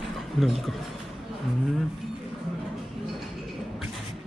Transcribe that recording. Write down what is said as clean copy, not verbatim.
うなぎか。うん。